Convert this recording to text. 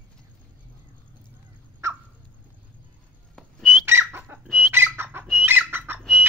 (no speech)